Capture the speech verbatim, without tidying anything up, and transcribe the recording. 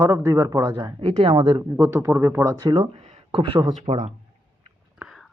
হরফ দুইবার পড়া যায়, এটাই আমাদের গত পর্বে পড়া ছিল, খুব সহজ পড়া।